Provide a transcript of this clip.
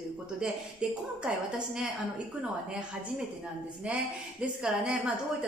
いうことで、今回私ね、行くのはね、初めてなんですね。ですからね、どういった